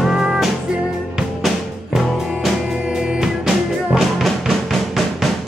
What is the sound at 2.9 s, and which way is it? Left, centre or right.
Music, centre.